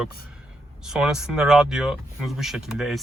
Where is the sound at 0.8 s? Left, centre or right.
Centre.